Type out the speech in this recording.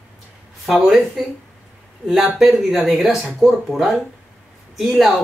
Favorece la pérdida de grasa corporal y la